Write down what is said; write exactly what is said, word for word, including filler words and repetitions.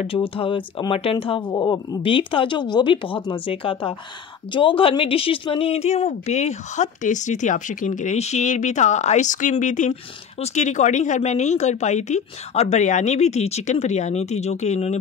जो था मटन था, वो बीफ था जो, वो भी बहुत मज़े का था। जो घर में डिशेस बनी हुई थी वो बेहद टेस्टी थी, आप यकीन करें। शीर भी था, आइसक्रीम भी थी, उसकी रिकॉर्डिंग खैर मैं नहीं कर पाई थी। और बिरयानी भी थी, चिकन बिरयानी थी जो कि इन्होंने।